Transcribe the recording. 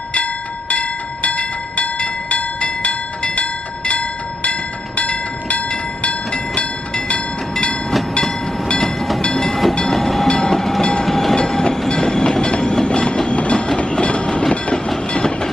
(no speech)